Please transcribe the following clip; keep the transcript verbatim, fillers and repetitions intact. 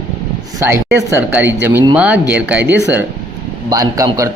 સાહેબ સરકારી જમીનમાં ગેરકાયદેસર બાંધકામ કરતા.